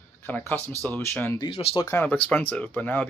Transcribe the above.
kind of custom solution, these were still kind of expensive, but now